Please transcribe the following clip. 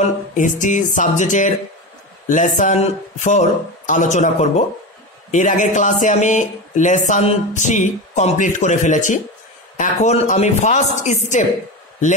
History সাবজেক্টের lesson 4 আলোচনা করব। এর আগের ক্লাসে আমি লেসন 3 কমপ্লিট করে ফেলেছি। এখন আমি ফার্স্ট স্টেপ।